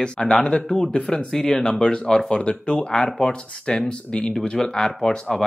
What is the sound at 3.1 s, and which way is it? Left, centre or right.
Speech, centre.